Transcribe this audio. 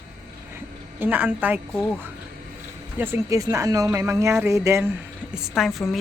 Inaantay ko. Just in case na ano, may mangyari, then it's time for me.